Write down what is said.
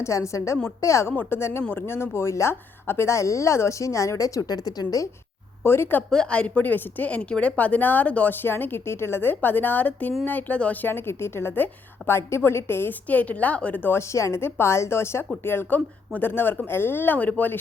Chance ഉണ്ട്. മുട്ടയാകും, ഒട്ടും തന്നെ മുറിഞ്ഞൊന്നും പോയില്ല. അപ്പോൾ ഇതാ എല്ലാ ദോശയും ഞാനിവിടെ ചുട്ടെടുത്തിട്ടുണ്ട്. ഒരു കപ്പ് അരിപ്പൊടി വെച്ചിട്ട് എനിക്കിവിടെ 16 ദോശയാണ് കിട്ടിയിട്ടുള്ളത്. 16 തിന്നായിട്ടുള്ള ദോശയാണ് കിട്ടിയിട്ടുള്ളത്. അപ്പോൾ അടിപൊളി ടേസ്റ്റി ആയിട്ടുള്ള ഒരു ദോശയാണിത്. പാൽ ദോശ കുട്ടികൾക്കും മുതിർന്നവർക്കും എല്ലാം ഒരുപോലെ.